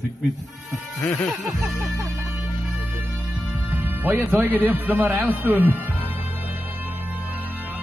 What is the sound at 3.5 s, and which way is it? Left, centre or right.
A man's voice, right.